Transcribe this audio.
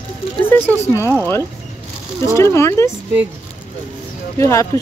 This is so small. You still want this? Big. You have to.